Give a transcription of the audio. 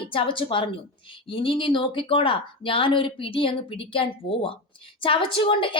ചവച്ചു പറഞ്ഞു, ഇനി നീ നോക്കിക്കോടാ, ഞാനൊരു പിടി അങ്ങ് പിടിക്കാൻ പോവാ. ചവച്ചുകൊണ്ട്.